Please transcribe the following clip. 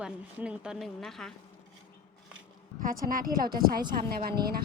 วน1 ต่อ 1 นะคะ ภาชนะที่เราจะใช้ชำในวันนี้นะคะ